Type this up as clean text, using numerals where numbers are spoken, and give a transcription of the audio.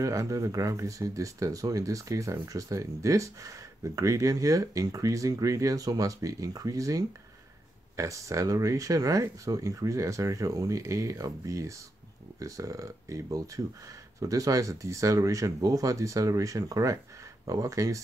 Under the graph gives you distance. So in this case, I'm interested in this. The gradient here, increasing gradient, so must be increasing acceleration, right? So increasing acceleration, only A or B is able to. So this one is a deceleration. Both are deceleration, correct? But what can you